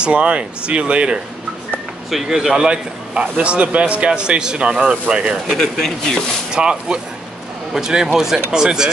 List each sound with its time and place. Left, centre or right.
0.0 s a man's voice: right
2.0 s a man's voice: centre
5.6 s speech: centre
6.5 s speech: centre